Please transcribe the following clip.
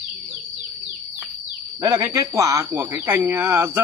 Đây là cái kết quả của cái cành dâu.